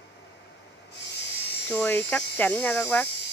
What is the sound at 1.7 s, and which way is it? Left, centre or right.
Speech, centre.